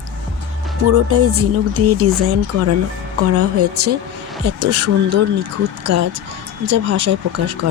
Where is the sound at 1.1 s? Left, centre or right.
Right.